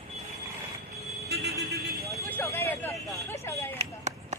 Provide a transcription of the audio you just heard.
खुश हो गए ये तो, खुश हो गए ये तो।